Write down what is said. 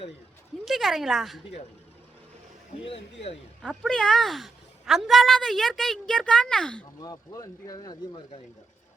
ஹிந்திக்காரங்களா? அப்படியா? அங்க இல்லாத இயற்கை இங்க இருக்கான்னா? ஆமா, பூரா ஹிந்திக்காரங்க அதிகமா இருக்காங்க இங்க.